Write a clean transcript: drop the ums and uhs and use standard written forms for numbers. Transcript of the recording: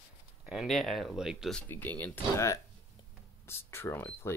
And yeah, I like just be getting into that. Let's turn on my plate.